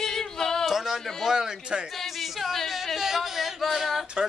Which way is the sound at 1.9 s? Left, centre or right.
Centre.